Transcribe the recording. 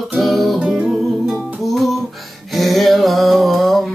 Ka huku he lawa.